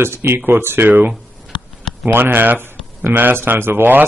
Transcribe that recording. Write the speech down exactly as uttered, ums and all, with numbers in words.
Just equal to one half the mass times the velocity.